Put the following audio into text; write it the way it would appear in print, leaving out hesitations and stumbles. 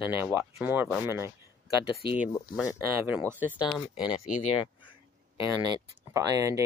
Then I watched more of them, and I got to see Venable system, and it's easier, and it's probably.